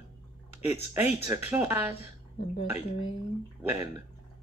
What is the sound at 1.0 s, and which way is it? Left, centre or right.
Speech, centre.